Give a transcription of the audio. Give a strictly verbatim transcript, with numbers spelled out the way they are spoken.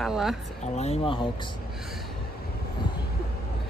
Lá. Lá em Marrocos.